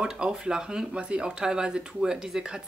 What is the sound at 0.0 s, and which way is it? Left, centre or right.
Speech, centre.